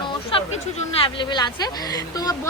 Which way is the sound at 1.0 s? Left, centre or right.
Centre.